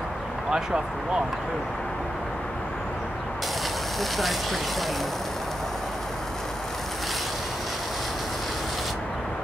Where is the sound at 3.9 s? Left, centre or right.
Centre.